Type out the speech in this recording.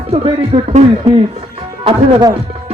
তো very good, who is this? আচ্ছা দাদা।